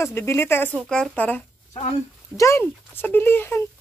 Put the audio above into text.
Tapos bibili tayo asukar, tara. Saan? Diyan, sa bilihan.